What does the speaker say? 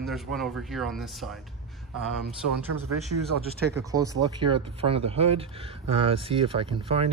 And there's one over here on this side. So in terms of issues, I'll just take a close look here at the front of the hood, see if I can find